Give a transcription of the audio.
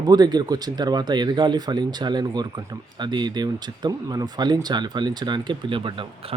ప్రభు దగ్గరికి వచ్చిన తర్వాత ఎదగాలి, ఫలించాలి అని కోరుకుంటాం. అది దేవుని చిత్తం. మనం ఫలించాలి, ఫలించడానికే పిలువబడ్డాం.